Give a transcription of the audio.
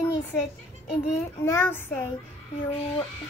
And you said, and now say you.